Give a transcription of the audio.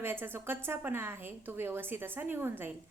रव्याचा जो कच्चापणा आहे तो व्यवस्थित असा निघून जाईल.